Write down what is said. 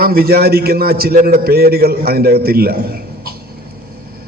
വിചാരിക്കുന്ന ചിലരുടെ പേരുകൾ അതിന്റെ അകത്തില്ല.